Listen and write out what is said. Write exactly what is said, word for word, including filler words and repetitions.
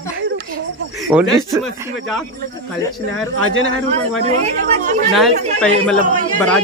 Only मस्ती मजाक। कल नहर आज नहर हो संगवारी हो, नहर मतलब बारात।